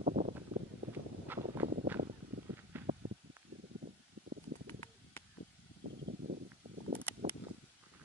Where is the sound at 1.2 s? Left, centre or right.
Centre.